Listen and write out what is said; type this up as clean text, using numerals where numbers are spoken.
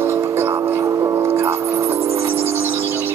Copy. Copy.